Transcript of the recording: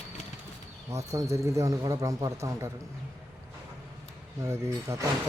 వాస్తవం జరిగింది అని కూడా భ్రమపడుతూ ఉంటారు. మరి అది కథ అంతా.